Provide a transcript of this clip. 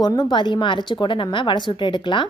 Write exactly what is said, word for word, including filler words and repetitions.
ஒன்றும் பாதியமாக அரைச்சி கூட நம்ம வடை சுட்டு எடுக்கலாம்.